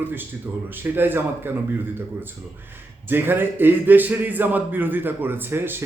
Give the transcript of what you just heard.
প্রতিষ্ঠিত হলো, সেটাই জামাত কেন বিরোধিতা করেছিল? যেখানে এই দেশেরই জামাত বিরোধিতা করেছে।